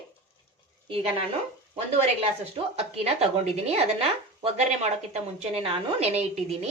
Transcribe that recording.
ಈಗ ನಾನು 1.5 ಗ್ಲಾಸಷ್ಟು ಅಕ್ಕಿನ ತಗೊಂಡಿದ್ದೀನಿ. ಅದನ್ನ ಒಗ್ಗರಣೆ ಮಾಡೋಕ್ಕಿಂತ ಮುಂಚೆನೆ ನಾನು ನೆನೆ ಇಟ್ಟಿದ್ದೀನಿ.